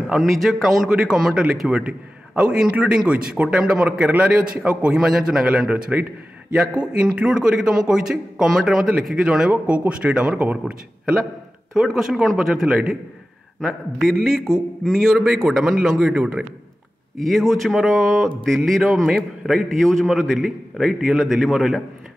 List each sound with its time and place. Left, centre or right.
0.1 s a man's voice: centre
5.7 s a man's voice: centre
11.7 s a man's voice: centre
17.2 s a man's voice: centre